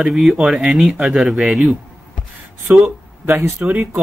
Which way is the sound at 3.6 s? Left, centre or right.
Right.